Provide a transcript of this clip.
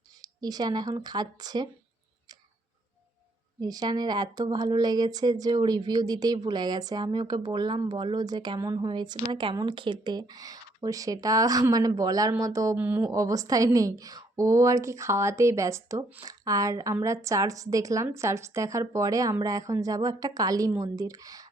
ঈশান এখন খাচ্ছে। ঈশানের এত ভালো লেগেছে যে ও রিভিউ দিতেই ভুলে গেছে। আমি ওকে বললাম বলো যে কেমন হয়েছে, মানে কেমন খেতে, ও সেটা মানে বলার মতো অবস্থায় নেই, ও আর কি খাওয়াতেই ব্যস্ত। আর আমরা চার্চ দেখলাম, চার্চ দেখার পরে আমরা এখন যাব একটা কালী মন্দির।